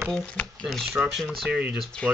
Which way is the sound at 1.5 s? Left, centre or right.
Centre.